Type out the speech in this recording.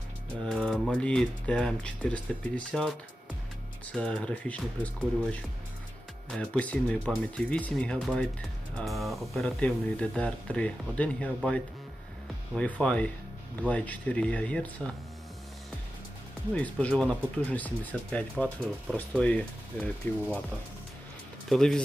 Mali TM450, це графічний прискорювач постійної пам'яті 8 ГБ, оперативної DDR3 1 ГБ, Wi-Fi 2,4 ГГц. Ну і споживана потужність 75 Вт в простої пів Вт. Телевізор.